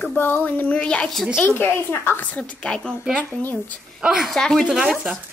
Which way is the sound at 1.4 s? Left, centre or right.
Left.